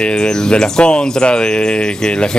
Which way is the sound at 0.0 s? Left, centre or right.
Left.